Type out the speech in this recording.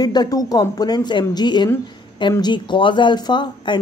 The two components mg in mg cos alpha and